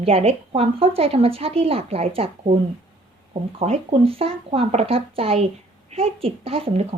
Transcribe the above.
อยากได้ความเข้าใจธรรมชาติที่หลากหลายจากคุณ ผมขอให้คุณสร้างความประทับใจให้จิตใต้สำนึกของ